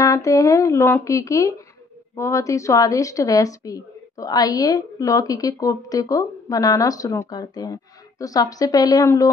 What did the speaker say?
बनाते हैं लौकी की बहुत ही स्वादिष्ट रेसिपी। तो आइए लौकी के कोफ्ते को बनाना शुरू करते हैं। तो सबसे पहले हम।